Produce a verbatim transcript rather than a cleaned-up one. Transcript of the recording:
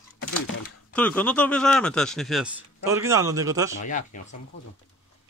Trójkąt. Trójkąt, no to bierzemy też, niech jest. To oryginalny od niego też? No jak nie, od samochodu.